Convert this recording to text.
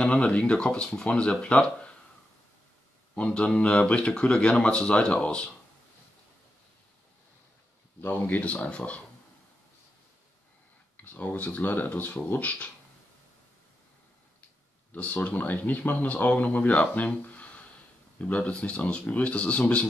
Aneinander liegen. Der Kopf ist von vorne sehr platt und dann bricht der Köder gerne mal zur Seite aus. Darum geht es einfach. Das Auge ist jetzt leider etwas verrutscht. Das sollte man eigentlich nicht machen, das Auge nochmal wieder abnehmen. Hier bleibt jetzt nichts anderes übrig. Das ist so ein bisschen